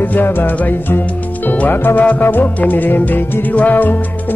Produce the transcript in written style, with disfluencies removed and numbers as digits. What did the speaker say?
Z'abo abayizi obwakabaka bwo emirembe egirirwawo.